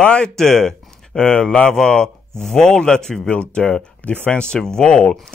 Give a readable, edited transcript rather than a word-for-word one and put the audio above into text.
The lava wall that we built there, defensive wall.